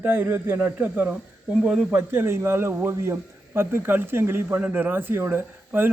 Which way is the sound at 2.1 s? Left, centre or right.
Right.